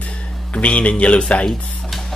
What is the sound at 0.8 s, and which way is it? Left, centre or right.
Speech, left.